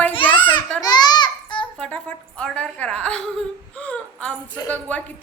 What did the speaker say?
पाहिजे असेल तर फटाफट ऑर्डर करा. आमचं कंगवा किती.